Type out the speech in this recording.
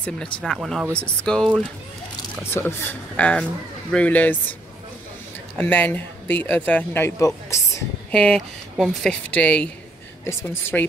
Similar to that when I was at school. Got sort of rulers, and then the other notebooks here, 150. This one's £3.